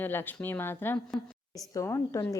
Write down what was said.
లక్ష్మి మాత్రం ఇస్తూ ఉంటుంది.